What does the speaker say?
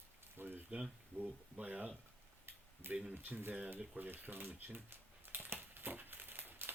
O yüzden bu bayağı benim için değerli, koleksiyonum için.